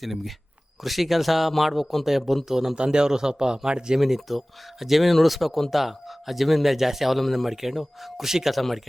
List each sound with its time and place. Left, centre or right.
0.0 s a man's voice: centre
2.7 s speech: right
4.3 s speech: centre
7.5 s a man's voice: centre